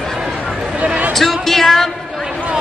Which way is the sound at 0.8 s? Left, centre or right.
Right.